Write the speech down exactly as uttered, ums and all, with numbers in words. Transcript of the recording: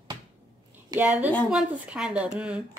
Yeah, this Yeah. one's is kind of, mm.